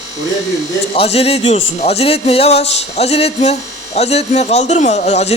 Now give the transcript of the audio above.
Oraya diyorum değil. Acele ediyorsun. Acele etme, yavaş. Acele etme. Acele etme, kaldırma. Acele.